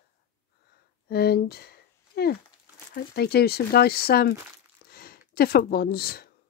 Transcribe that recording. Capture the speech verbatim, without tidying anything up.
And yeah, hope they do some nice um different ones.